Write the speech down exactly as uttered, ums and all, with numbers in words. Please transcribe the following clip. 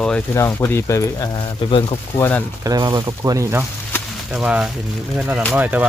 ยพี่น้องพอดีไปอ่าไปเบิ่งครอบครัวนั่นก็เลยมาเบิ่งครอบครัวนี้เนาะ แต่ว่าเห็นเพื่อนเราหลังน้อยแต่ว่า